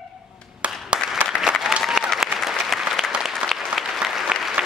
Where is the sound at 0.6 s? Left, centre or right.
Right.